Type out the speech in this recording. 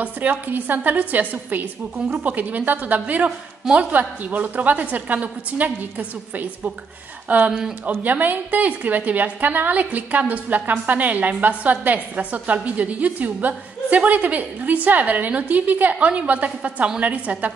Vostri occhi di Santa Lucia su Facebook, un gruppo che è diventato davvero molto attivo, lo trovate cercando Cucina Geek su Facebook. Ovviamente iscrivetevi al canale cliccando sulla campanella in basso a destra sotto al video di YouTube se volete ricevere le notifiche ogni volta che facciamo una ricetta.